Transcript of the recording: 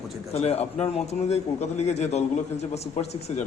কোচের কাছে। তাহলে আপনার মত অনুযায়ী কলকাতা লিগে যে দলগুলো খেলছে বা সুপার সিক্সে যারা